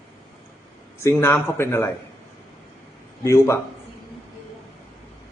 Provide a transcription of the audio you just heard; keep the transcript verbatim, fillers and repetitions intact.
ซิงค์น้ำเขาเป็นอะไร บิวป่ะ